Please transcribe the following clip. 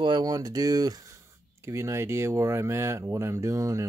What I wanted to do, give you an idea where I'm at and what I'm doing and